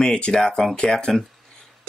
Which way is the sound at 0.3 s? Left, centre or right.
Centre.